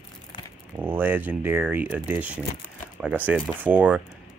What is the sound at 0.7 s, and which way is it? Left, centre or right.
Speech, centre.